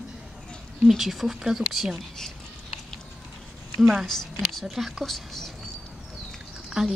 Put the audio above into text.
Michifus Producciones. Más las otras cosas. Adiós.